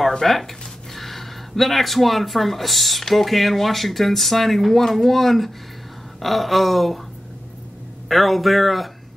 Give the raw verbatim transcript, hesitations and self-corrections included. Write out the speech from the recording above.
Back. The next one from Spokane, Washington, signing one oh one. Uh-oh. Errol Vera.